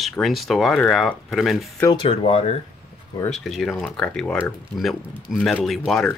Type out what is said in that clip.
Rinse the water out, put them in filtered water, of course, because you don't want crappy water, metally water.